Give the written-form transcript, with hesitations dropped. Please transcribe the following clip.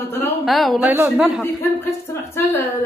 والله الا عندها الحق. كان بقيت حتى.